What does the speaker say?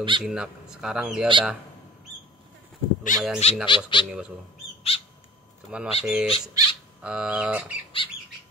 Jinak. Sekarang dia udah lumayan jinak bosku ini bosku. Cuman masih.